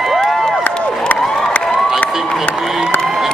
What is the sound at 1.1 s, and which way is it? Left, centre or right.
Crowd, left.